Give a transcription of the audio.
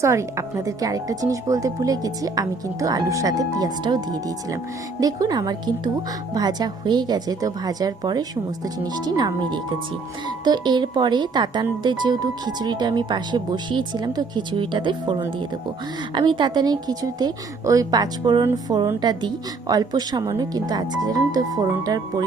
Sorry, আপনাদেরকে আরেকটা জিনিস বলতে ভুলে গেছি, আমি কিন্তু আলুর সাথে পেঁয়াজটাও দিয়ে দিয়েছিলাম। দেখুন আমার কিন্তু ভাজা হয়ে গেছে। তো ভাজার পরে সমস্ত জিনিসটি নামিয়ে রেখেছি। তো এরপরে তাতানদের যেহেতু খিচুড়িটা আমি পাশে বসিয়েছিলাম, তো খিচুড়িটাতে ফোড়ন দিয়ে দেবো। আমি তাতানের খিচুড়িতে ওই পাঁচফোড়ন ফোড়নটা দিই অল্প সামান্য, কিন্তু আজকে জানেন তো ফোড়নটার